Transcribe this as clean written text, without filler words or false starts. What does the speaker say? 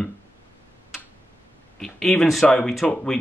Even so, we